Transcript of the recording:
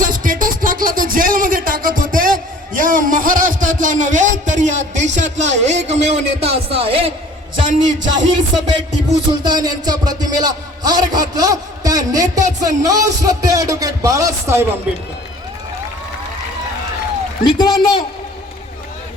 Status टाकला तर जेलमध्ये टाकत होते. या महाराष्ट्रातला नव्हे तर या देशातला एकमेव नेता असा आहे ज्यांनी जाहीर सभेत टिपू सुलतान यांच्या प्रतिमेला हार घातला. त्या नेत्याचं नाव श्रद्धेय ॲडव्होकेट बाळासाहेब आंबेडकर. मित्रांनो.